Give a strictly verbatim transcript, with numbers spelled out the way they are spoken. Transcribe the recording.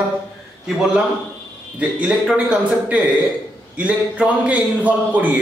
কি বললাম যে ইলেকট্রনিক কনসেপ্টে ইলেকট্রনকে ইনভলভ করিয়ে।